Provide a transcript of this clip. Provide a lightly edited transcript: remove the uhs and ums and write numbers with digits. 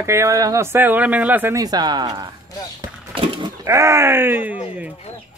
Que lleva no se duermen en la ceniza. ¡Ay!